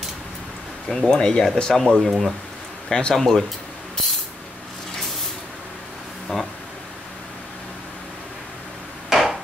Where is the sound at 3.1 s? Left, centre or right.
Centre.